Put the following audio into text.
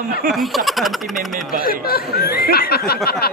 Saktan si Meme ba eh.